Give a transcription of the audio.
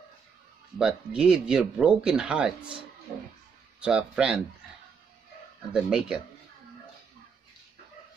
But give your broken heart to a friend and then make it.